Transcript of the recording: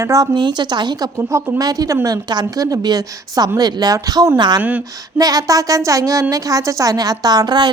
รอบนี้จะจ่ายให้กับคุณพ่อคุณแม่ที่ดำเนินการขึ้นทะเบียนสำเร็จแล้วเท่านั้น ในอัตราการจ่ายเงินนะคะ จะจ่ายในอัตราไร่